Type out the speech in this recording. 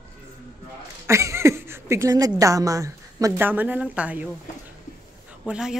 Biglang nagdama. Magdama na lang tayo. Wala yan.